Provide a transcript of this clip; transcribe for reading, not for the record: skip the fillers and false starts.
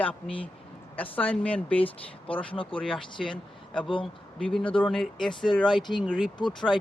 আপনি assignment based পড়াশোনা করে আসছেন এবং বিভিন্ন ধরনের essay writing, report.